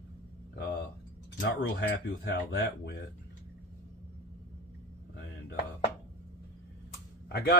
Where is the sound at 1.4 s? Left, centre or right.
Left.